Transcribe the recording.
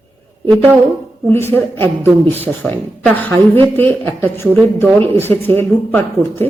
এটাও পুলিশের একদম বিশ্বাস হয়নি। একটা হাইওয়েতে একটা চোরের দল এসেছে লুটপাট করতে।